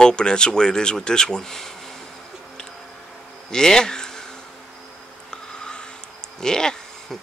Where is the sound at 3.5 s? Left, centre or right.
Centre.